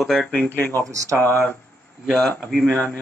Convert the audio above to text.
होता है twinkling of star, या अभी मैंने।